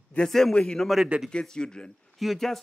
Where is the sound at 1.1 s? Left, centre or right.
Right.